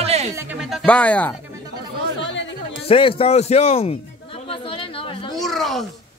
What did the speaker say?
Vaya. Sexta opción. ¡Burros!